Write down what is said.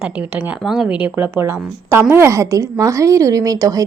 தட்டி விட்டுருங்க. வாங்க வீடியோக்குள்ளே போகலாம். தமிழகத்தில் மகளிர் உரிமை தொகை.